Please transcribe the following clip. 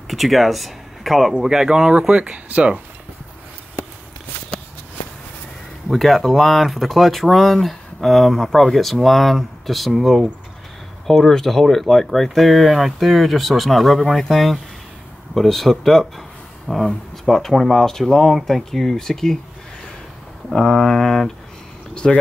Get you guys caught up what we got going on real quick. So we got the line for the clutch run. I'll probably get some line, just some little holders to hold it like right there and right there, just so it's not rubbing on anything. But it's hooked up. It's about 20 miles too long. Thank you, Sikky. And still got